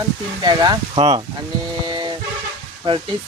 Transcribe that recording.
3 बॅगा आणि फर्टिस.